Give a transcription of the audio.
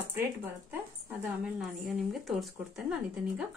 Separate ಬರುತ್ತೆ. ಅದು ಆಮೇಲೆ ನಾನೀಗ ನಿಮಗೆ ತೋರಿಸ್ಕೊಡ್ತೇನೆ. ನಾನು ಇದನ್ನೀಗ.